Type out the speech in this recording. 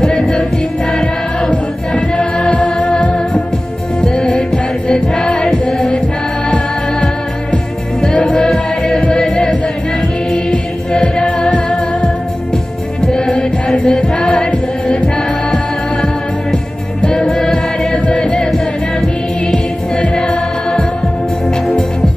गोजौसिनथाराव हसाना। गोथार गोथार गोथार, गोहो आरो बोलो गोनां इसोरा। गोथार गोथार गोथार, गोहो आरो बोलो गोनां इसोरा।